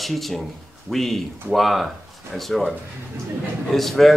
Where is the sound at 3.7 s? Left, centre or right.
Centre.